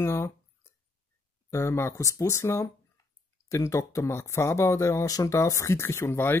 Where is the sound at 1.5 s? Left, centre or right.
Left.